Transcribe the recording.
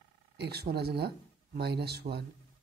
X1आ जोंहा -1।